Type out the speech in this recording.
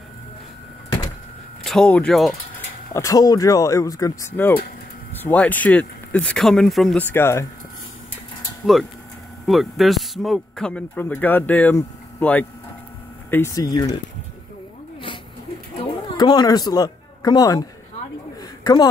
Told y'all. I told y'all it was gonna snow. This white shit is coming from the sky. Look, look, there's smoke coming from the goddamn, like, AC unit. Come on, Ursula. Come on. Come on.